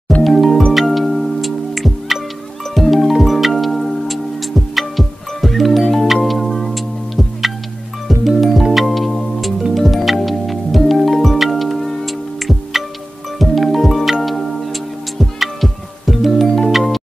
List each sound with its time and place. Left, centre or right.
0.2 s music: centre